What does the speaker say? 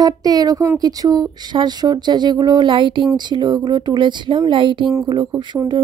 হাঁটতে এরকম কিছু সাজসজ্জা যেগুলো লাইটিং ছিল ওগুলো তুলেছিলাম, লাইটিংগুলো খুব সুন্দর।